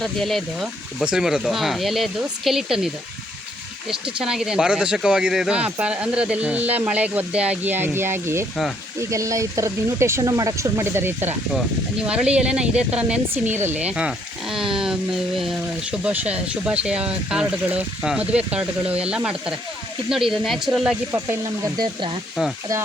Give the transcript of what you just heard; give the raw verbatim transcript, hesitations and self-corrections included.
ಅದ್ ಎಲೆದು. ಬಸರಿ ಮರದ್ದು. ಹಾ, ಎಲೆದು ಸ್ಕೆಲಿಟನ್ ಇದು ಎಷ್ಟು ಚೆನ್ನಾಗಿದೆ ಅಂದ್ರೆ. ಪಾರದರ್ಶಕವಾಗಿದೆ ಇದು. ಹಾ, ಪ- ಅಂದ್ರೆ ಅದೆಲ್ಲ ಮಳೆಗೆ ಒದ್ದೆ ಆಗಿ ಆಗಿ ಆಗಿ ಹಾ. ಈಗೆಲ್ಲ ಈ ಥರದ್ದು ಇನ್ವಿಟೇಷನ್ ಮಾಡಕ್ ಶುರು ಮಾಡಿದ್ದಾರೆ ಈ ಥರ. ಓ. ನೀವು ಅರಳಿ ಎಲೆನ ಇದೇ ಥರ ನೆನೆಸಿ ನೀರಲ್ಲಿ ಹಾ. ಆ, ಮ- ಶುಭಾಶಯ ಶುಭಾಶಯ ಕಾರ್ಡ್ಗಳು, ಮದುವೆ ಕಾರ್ಡ್ಗಳು ಎಲ್ಲ ಮಾಡ್ತಾರೆ. ಇದು ನೋಡಿ, ಇದು ನ್ಯಾಚುರಲ್ ಆಗಿ ಪಾಪ ಇಲ್ಲಿ ನಮ್ಮ ಗದ್ದೆ ಹತ್ರ ಹಾ. ಅದು.